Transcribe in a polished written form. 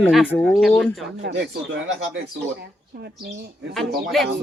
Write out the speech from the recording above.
10 เลขสูตรตัวนั้นนะครับ เลขสูตร งวดนี้ เลขสูตรของมาดาม